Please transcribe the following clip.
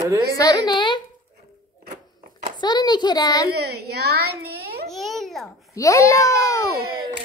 Sarı ne? Sarı ne Kerem? Sarı yani. Yellow. Yellow.